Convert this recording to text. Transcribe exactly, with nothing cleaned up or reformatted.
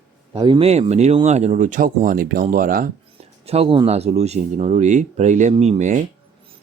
ဒါပေမဲ့မနေ့တုန်းကကျွန်တော်တို့ခြောက်ခွန်ကနေပြောင်းသွားတာခြောက်ခွန်သာဆိုလို့ရှိရင်ကျွန်တော်တို့တွေ brake လည်းမိမယ်။